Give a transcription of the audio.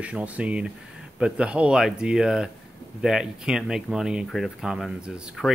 Scene, but the whole idea that you can't make money in Creative Commons is crazy.